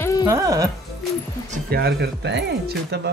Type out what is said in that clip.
हाँ प्यार करता है छोटा।